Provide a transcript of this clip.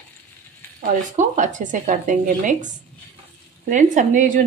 और इसको अच्छे से कर देंगे मिक्स। फ्रेंड्स, हमने ये जो